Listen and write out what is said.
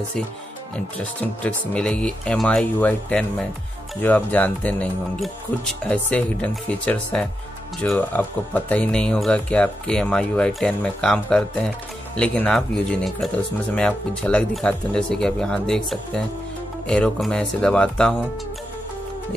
ऐसी interesting tricks मिलेगी MIUI 10 में जो आप जानते नहीं होंगे। कुछ ऐसे हिडन फीचर्स हैं जो आपको पता ही नहीं होगा कि आपके MIUI 10 में काम करते हैं, लेकिन आप यूज ही नहीं करते। उसमें से मैं आपको झलक दिखाता हूँ। जैसे कि आप यहाँ देख सकते हैं, एरो को मैं ऐसे दबाता हूँ।